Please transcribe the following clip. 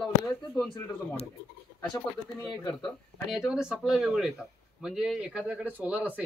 लावलेलं आहे ते 2 सिलेंडरचं मॉडेल आहे. अशा पद्धतीने हे करतं आणि याच्यामध्ये सप्लाय वेगवेगळे येतात. म्हणजे एखाद्याकडे सोलार असेल.